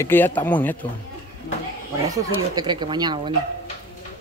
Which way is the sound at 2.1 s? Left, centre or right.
Centre.